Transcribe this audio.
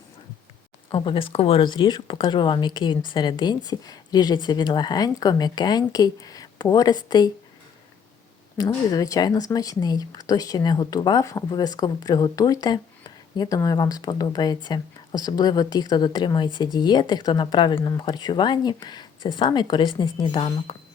Обов'язково розріжу, покажу вам, який він всерединці. Ріжеться він легенько, м'якенький, пористий. Ну і, звичайно, смачний. Хто ще не готував, обов'язково приготуйте. Я думаю, вам сподобається. Особливо ті, хто дотримується дієти, хто на правильному харчуванні. Це самий корисний сніданок.